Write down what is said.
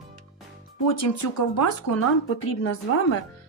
Потім цю ковбаску нам потрібно з вами